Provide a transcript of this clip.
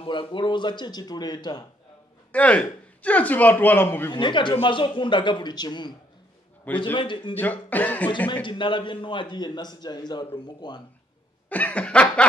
Golowooza ki ekituleeta? Ki ekibatwala mu bivvulu? Naye kati omaze okundaga buli kimu. Okimanyi nti nalabye Nwagi yenna, sikyayinza wadde omukwana.